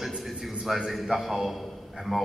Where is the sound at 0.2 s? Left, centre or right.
Centre.